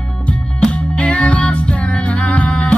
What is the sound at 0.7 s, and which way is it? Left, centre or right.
Music, left.